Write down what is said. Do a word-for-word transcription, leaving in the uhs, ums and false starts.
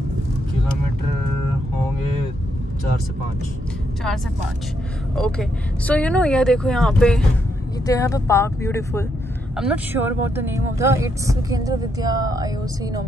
Kilometre होंगे चार से पाँच। चार से पाँच। Okay, so you know यह देखो यहाँ पे, ये have a park, beautiful. I am not sure about the name of the, it's Kendriya Vidya I O C. No.